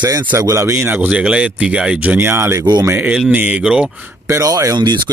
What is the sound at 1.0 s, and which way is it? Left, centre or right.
Speech, centre.